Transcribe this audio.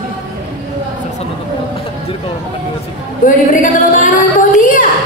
Boleh diberikan tepuk tangan untuk dia.